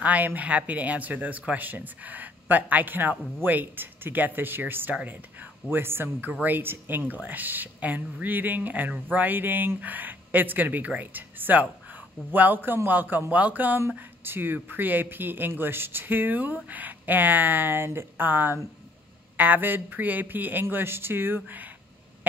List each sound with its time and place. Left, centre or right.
0.0 s speech: right